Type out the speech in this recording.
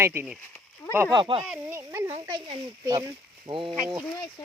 ตินี่ มัน พ่อ พ่อ พ่อ นี่มันของไก่อันเป็น โอ้ ถ้ากินหน่วยส